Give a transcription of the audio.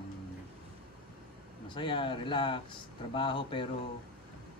Masaya, relax, trabaho pero.